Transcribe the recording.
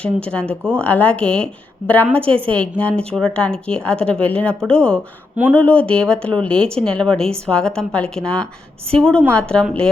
రక్షించినందుకు. అలాగే బ్రహ్మ చేసే యజ్ఞాన్ని చూడటానికి అతడు వెళ్ళినప్పుడు మునులు దేవతలు లేచి నిలబడి స్వాగతం పలికిన శివుడు మాత్రం.